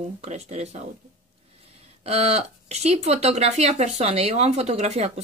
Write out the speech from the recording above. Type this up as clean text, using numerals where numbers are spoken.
Creștere sau... Și fotografia persoanei. Eu am fotografia cu